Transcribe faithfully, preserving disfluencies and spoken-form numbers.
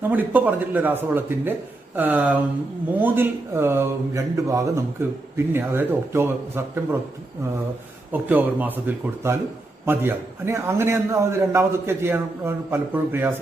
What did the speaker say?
നമ്മളിപ്പോൾ പറഞ്ഞിട്ടുള്ള രാസവളത്തിന്റെ ആ, മൂന്നിൽ ആ, രണ്ട് ഭാഗം നമുക്ക് പിന്നെ, അതായത് October, September, Octo- ആ, ഒക്ടോബർ മാസത്തിൽ കൊടുത്താലും മതിയാകും. അങ്ങനെ അങ്ങനെയൊന്നും അത് രണ്ടാമതൊക്കെ ചെയ്യാൻ പലപ്പോഴും പ്രയാസം.